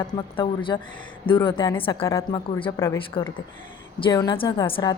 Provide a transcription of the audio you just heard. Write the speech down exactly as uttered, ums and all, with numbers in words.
ऊर्जा दूर होते आणि सकारात्मक ऊर्जा प्रवेश करते. जेवणाचा घास. रात्री.